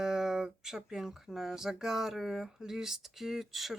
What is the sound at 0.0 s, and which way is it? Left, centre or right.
Speech, centre.